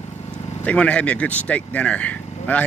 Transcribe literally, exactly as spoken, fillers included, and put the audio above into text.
I think I'm gonna have me a good steak dinner. I